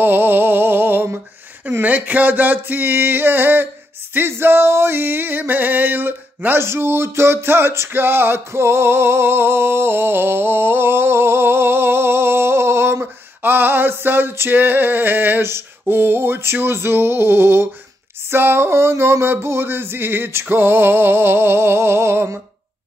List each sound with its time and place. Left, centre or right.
0.0 s music: right
6.6 s music: right
13.0 s music: right